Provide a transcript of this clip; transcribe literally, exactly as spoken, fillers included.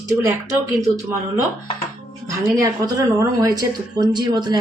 মিষ্টিগুলো একটাও কিন্তু তোমার হলো ভাঙেনি, আর কতটা নরম হয়েছে তো পঞ্জির মতন।